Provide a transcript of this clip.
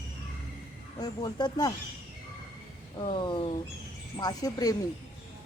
बोलतात ना मासेप्रेमी.